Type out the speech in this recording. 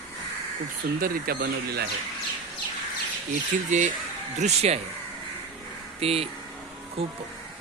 खूप सुंदररित्या बनवलेलं आहे. येथील जे दृश्य आहे ते खूप.